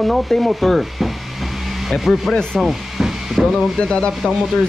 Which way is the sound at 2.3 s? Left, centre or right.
Centre.